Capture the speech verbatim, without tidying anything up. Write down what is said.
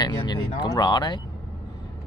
Nhìn, nhìn cũng rõ đấy.